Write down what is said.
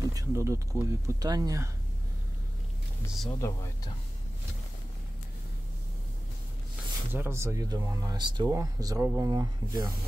Додаткові питання задавайте. Зараз заїдемо на СТО, зробимо діагностику.